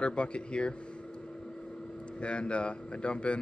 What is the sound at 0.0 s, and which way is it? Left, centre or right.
Speech, left.